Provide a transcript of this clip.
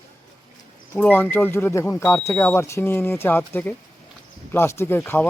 পুরো অঞ্চল জুড়ে দেখুন কার থেকে আবার ছিনিয়ে নিয়েছে হাত থেকে প্লাস্টিকের খাবার।